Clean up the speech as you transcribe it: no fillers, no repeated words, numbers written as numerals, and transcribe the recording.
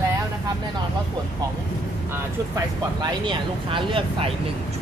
แล้วนะครับแน่นอนว่าส่วนของ ชุดไฟสปอตไลท์เนี่ยลูกค้าเลือกใส่1